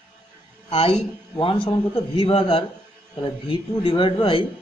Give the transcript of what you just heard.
I1 সমান কত? V ভাগ আর। তাহলে V2 divide by